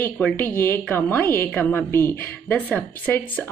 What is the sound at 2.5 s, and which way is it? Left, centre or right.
Speech, centre.